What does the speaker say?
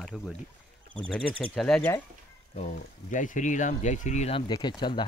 मारो गोली उधर से चला जाए। तो जय श्री राम, जय श्री राम देखे चल रहा।